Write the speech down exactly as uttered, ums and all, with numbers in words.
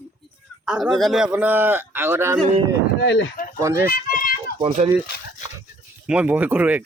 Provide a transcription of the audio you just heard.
আজিকালি আপোনাৰ আগতে আমি পঞ্চাছ পঞ্চল্লিছ। মই ভয় কৰোঁ।